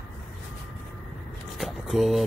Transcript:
It's kind of a cool little